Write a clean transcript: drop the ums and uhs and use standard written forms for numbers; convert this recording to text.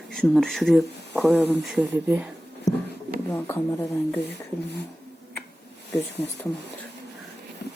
Şunları şuraya koyalım şöyle bir. Buradan kameradan gözükür mü? Gözükmez, tamamdır.